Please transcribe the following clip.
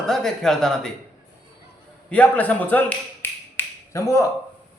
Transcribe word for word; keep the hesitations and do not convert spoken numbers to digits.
ते खेळताना ते. ये आपला शंभू, चल शंभू.